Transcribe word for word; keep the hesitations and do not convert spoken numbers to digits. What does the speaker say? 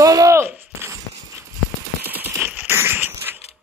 Solo!